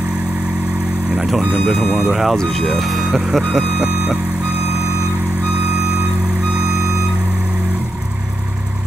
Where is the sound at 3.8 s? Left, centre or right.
Right.